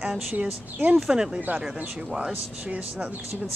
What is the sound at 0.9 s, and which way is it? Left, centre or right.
Speech, centre.